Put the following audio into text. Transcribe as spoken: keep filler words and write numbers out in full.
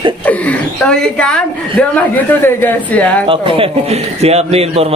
Tuh ikan, dia mah gitu deh guys ya. Oke, siap nih informasi.